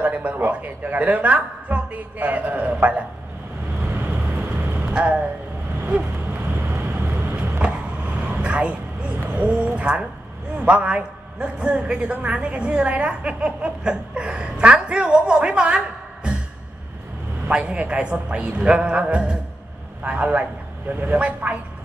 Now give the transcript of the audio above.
กันในเมืองหลวง โอเคเจอกัน อย่าลืมนะ โชคดีเจ๊ เออไปแล้ว เออ ใคร นี่โอ้ ฉันว่าไง นึกชื่อกันอยู่ตั้งนานนี่แกชื่ออะไรนะ ฉันชื่อหัวหมวกพิมาน ไปให้ไกลๆส้นตีนเลย ไป อะไรอ่ะ เดี๋ยว ไม่ไป